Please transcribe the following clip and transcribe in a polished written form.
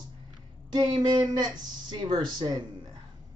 Damon Severson.